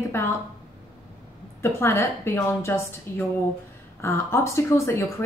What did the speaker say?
About the planet beyond just your obstacles that you're creating.